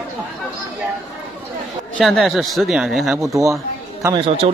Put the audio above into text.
现在是10点，人还不多。他们说周。